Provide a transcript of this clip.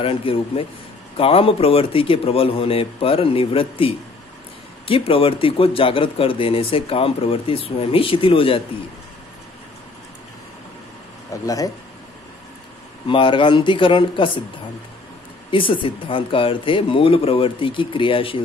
के रूप में काम प्रवृत्ति के प्रबल होने पर निवृत्ति की प्रवृत्ति को जागृत कर देने से काम प्रवृत्ति स्वयं ही शिथिल हो जाती है। अगला है मार्गांतीकरण का सिद्धांत। इस सिद्धांत का अर्थ है मूल प्रवृत्ति की क्रियाशील।